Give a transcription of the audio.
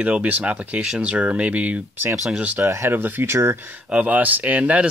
There will be some applications, or maybe Samsung's just ahead of the future of us, and that is